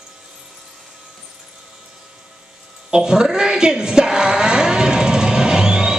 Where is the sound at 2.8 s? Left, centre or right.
Centre.